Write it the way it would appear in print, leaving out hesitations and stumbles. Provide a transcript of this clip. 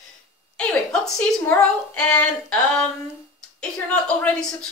Anyway, hope to see you tomorrow, and if you're not already subscribed,